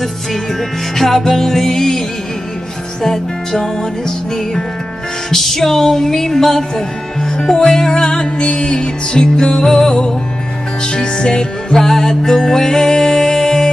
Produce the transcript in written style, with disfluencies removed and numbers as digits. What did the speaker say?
The fear, I believe that dawn is near. Show me, mother, where I need to go. She said, ride the wave.